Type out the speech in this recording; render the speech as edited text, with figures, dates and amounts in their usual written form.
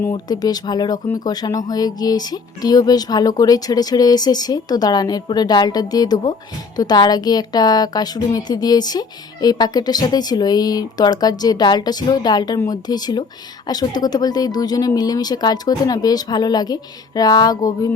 মুহূর্তে বেশ ভালো রকমই কষানো হয়ে গিয়েছে, টিও বেশ ভালো করে ছেড়ে ছেড়ে এসেছে। তো দাঁড়ান, এরপরে ডালটা দিয়ে দেবো। তো তার আগে একটা কাসুরি মেথি দিয়েছি, এই প্যাকেটের সাথেই ছিল, এই তড়কার যে ডালটা ছিল ডালটার মধ্যেই ছিল। আর সত্যি কথা বলতে এই দুজনে মিলেমিশে কাজ করতে না বেশ ভালো লাগে, রাগ অভিমান।